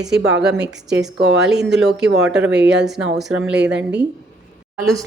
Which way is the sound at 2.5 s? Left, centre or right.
Right.